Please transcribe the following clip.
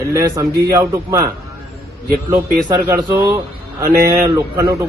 એટલે સમજી જાઓ, ટૂંકમાં જેટલો પ્રેશર કરશો અને લોખંડનું.